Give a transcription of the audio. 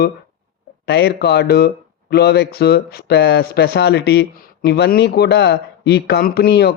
Tyre card, Glovex speciality ఇవన్నీ కూడా ఈ కంపెనీ.